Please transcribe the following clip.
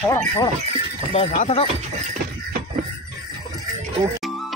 थोड़ा थोड़ा बस हाथ हटाओ।